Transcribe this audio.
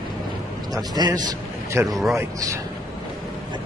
Downstairs and turn right.